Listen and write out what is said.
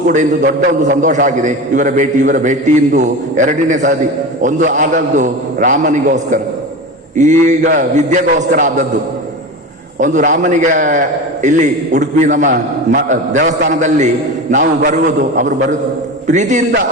ಕೂಡ ಇಂದು ದೊಡ್ಡ ಒಂದು ಸಂತೋಷ ಆಗಿದೆ. ಇವರ ಭೇಟಿ ಇಂದು ಎರಡನೇ ಸಾರಿ. ಒಂದು ಆದದ್ದು ರಾಮನಿಗೋಸ್ಕರ, ಈಗ ವಿದ್ಯೆಗೋಸ್ಕರ ಆದದ್ದು. ಒಂದು ರಾಮನಿಗೆ ಇಲ್ಲಿ ಉಡುಪಿ ನಮ್ಮ ದೇವಸ್ಥಾನದಲ್ಲಿ ನಾವು ಬರುವುದು, ಅವರು ಪ್ರೀತಿಯಿಂದ.